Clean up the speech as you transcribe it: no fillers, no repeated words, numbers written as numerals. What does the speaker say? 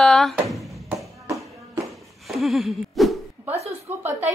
बस उसको पता ही।